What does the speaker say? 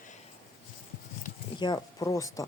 Я просто